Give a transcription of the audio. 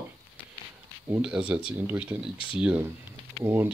Und ersetze ihn durch den Exil. Und